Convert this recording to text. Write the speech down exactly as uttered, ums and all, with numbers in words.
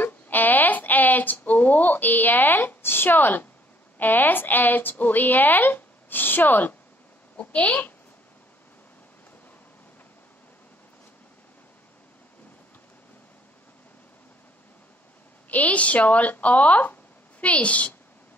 S H O A L, shoal. S H O A L, shoal. Okay. A shoal of fish.